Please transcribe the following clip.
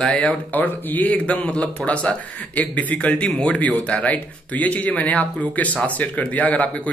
है और ये एकदम मतलब थोड़ा सा एक डिफिकल्टी मोड भी होता है, राइट। तो ये चीजें मैंने आप लोगों के साथ शेयर कर दिया। अगर आपके कोई